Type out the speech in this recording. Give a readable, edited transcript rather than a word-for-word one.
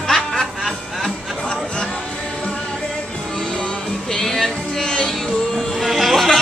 We can't tell you.